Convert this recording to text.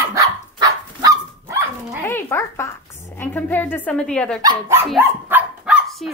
Hey, BarkBox. And compared to some of the other kids, she's